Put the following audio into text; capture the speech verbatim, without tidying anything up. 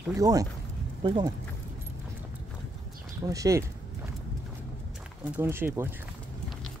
Where are you going? Where are you going? Go in the shade. Go in the shade, boy.